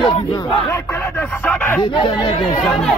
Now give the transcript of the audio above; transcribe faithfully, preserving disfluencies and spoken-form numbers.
Vivant. L'Éternel des armées. L'Éternel des armées.